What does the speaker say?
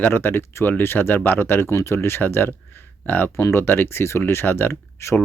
11 তারিখ 44,000, 12 তারিখ 39,000, 15 তারিখ 46,000, 16।